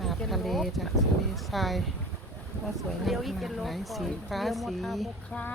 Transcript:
าดทะเลจ้ะทะเลทราย ว่าสวยงามขนาดไหนสีฟ้าสี